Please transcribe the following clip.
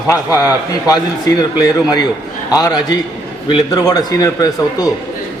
P Faasil senior player మరియు R Ajay వీళ్ళిద్దరూ కూడా సీనియర్ ప్లేయర్స్ అవుతూ.